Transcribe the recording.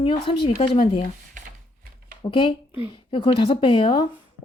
16, 32까지만 돼요. 오케이? 네. 그걸 5배 해요.